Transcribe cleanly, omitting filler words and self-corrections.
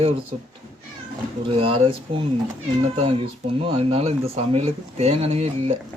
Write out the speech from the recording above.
ஒரு அரை ஸ்பூன் எண்ணெய் தான் யூஸ் பண்ணணும். அதனால இந்த சமையலுக்கு தேங்காய் எண்ணெயே இல்லை.